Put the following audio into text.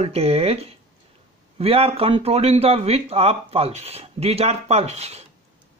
Voltage, we are controlling the width of pulse. These are pulse.